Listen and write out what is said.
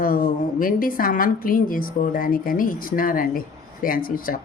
వెండి సామాన్ clean చేసుకోవడానికని ఇచ్చినారండి fancy shop.